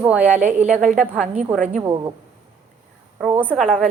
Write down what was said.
പോയാൽ ഇലകളുടെ ഭംഗി കുറഞ്ഞു പോകും. റോസ് കളറിൽ.